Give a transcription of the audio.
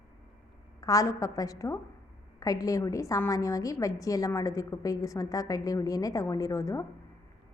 ಕಾಲು ಕಪ್ಪಷ್ಟು ಕಡಲೆ ಹುಡಿ, ಸಾಮಾನ್ಯವಾಗಿ ಬಜ್ಜಿ ಎಲ್ಲ ಮಾಡೋದಕ್ಕೆ ಉಪಯೋಗಿಸುವಂಥ ಕಡಲೆ ಹುಡಿಯನ್ನೇ ತಗೊಂಡಿರೋದು.